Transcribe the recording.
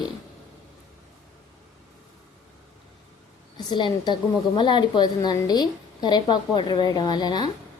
అసలు ఎంత గుమగుమలాడిపోతుందండి కరివేపాకు పౌడర్ వేయడం వలన.